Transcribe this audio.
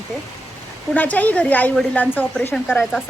कुणाच्याही घरी आई वडिलांचं ऑपरेशन करायचं असेल.